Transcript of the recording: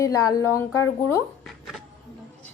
লাল লঙ্কার গুঁড়ো।